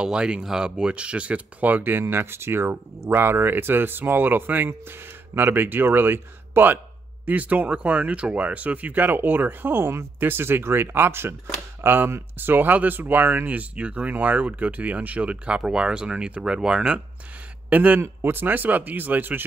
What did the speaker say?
Lighting hub, which just gets plugged in next to your router. It's a small little thing, not a big deal really, but these don't require a neutral wire. So if you've got an older home, this is a great option. So how this would wire in is your green wire would go to the unshielded copper wires underneath the red wire nut. And then what's nice about these light switches